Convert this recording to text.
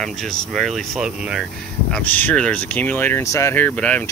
I'm just barely floating there. I'm sure there's an accumulator inside here, but I haven't